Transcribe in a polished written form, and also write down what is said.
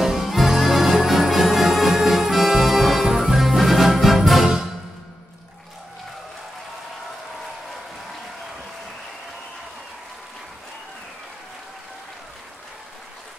(no speech)